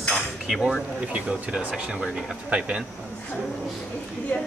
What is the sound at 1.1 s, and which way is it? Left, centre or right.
Speech, centre.